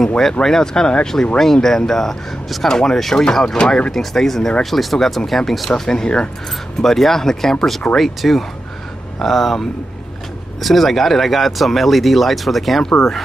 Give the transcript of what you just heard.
Wet right now. It's kind of actually rained, and just kind of wanted to show you how dry everything stays in there. Actually still got some camping stuff in here, but yeah, the camper's great too. As soon as I got it, I got some LED lights for the camper.